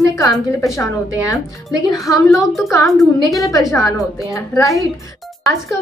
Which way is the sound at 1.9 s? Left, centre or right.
Centre.